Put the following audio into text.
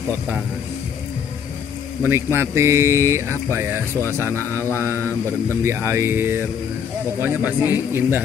Kota. Menikmati apa ya, suasana alam, berendam di air, pokoknya pasti indah.